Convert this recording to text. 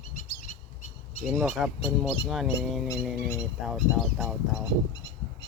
เห็นบ่ครับเพิ่นหมดมานี่นี่นี่นี่เต่าเต่าเต่าเต่า